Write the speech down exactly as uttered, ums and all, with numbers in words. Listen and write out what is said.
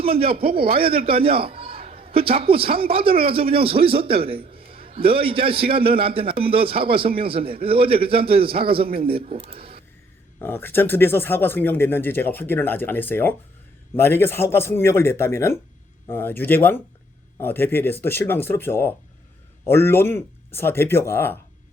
야 보고 와야 될 거 아니야. 그 자꾸 상 받으러 가서 그냥 서 있었다 그래. 너 이 자식아, 너 나한테 나- 너 사과 성명서 내. 그래서 어제 크리스찬투데이에서 사과 성명 냈고. 어, 크리스찬투데이에서 사과 성명 냈는지 제가 확인은 아직 안 했어요. 만약에 사과 성명을 냈다면은 어, 유재광 어, 대표에 대해서도 실망스럽죠. 언론사 대표가.